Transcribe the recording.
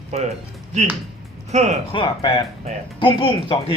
เปิด ยิง เฮ้อ ข้อแปด แปด ปุ้งปุ้งสองที